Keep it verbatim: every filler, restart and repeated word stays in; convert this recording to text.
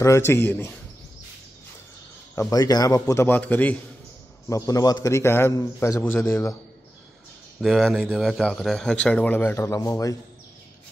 चाहिए नहीं। अब भाई क्या है, बापू तो बात करी, बापू ने बात करी, क्या है पैसे पूसे देगा, देवा नहीं देवा क्या करे। एक साइड वाला बैटर लामा भाई।